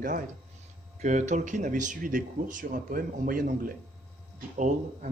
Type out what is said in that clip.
Guide, que Tolkien avait suivi des cours sur un poème en moyen anglais, The Old.